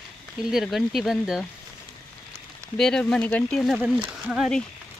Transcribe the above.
ಇಲ್ದಿರೋ ಗಂಟಿ ಬಂದು ಬೇರೆಯವ್ರ ಮನೆ ಗಂಟಿ ಎಲ್ಲ ಬಂದು ಹಾರಿ.